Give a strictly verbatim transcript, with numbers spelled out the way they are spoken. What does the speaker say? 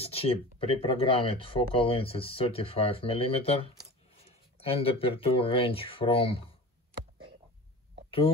Chip pre-programmed focal length is thirty-five millimeter and aperture range from two.